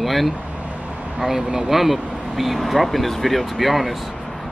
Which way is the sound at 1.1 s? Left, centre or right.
Right.